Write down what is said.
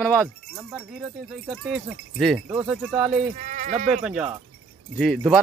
نواز۔ نمبر 0331۔ جی۔ 244 9050۔ جی، دوبارہ۔